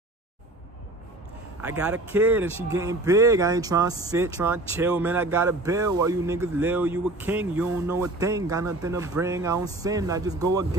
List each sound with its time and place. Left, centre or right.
1.6 s speech: centre